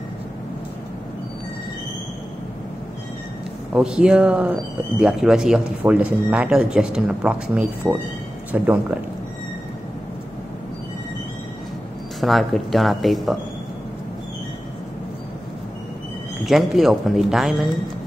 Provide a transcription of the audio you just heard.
Over here, the accuracy of the fold doesn't matter, just an approximate fold, so don't worry. So now you could turn our paper. Gently open the diamond.